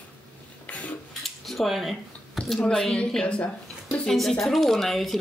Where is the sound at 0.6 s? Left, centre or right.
Left.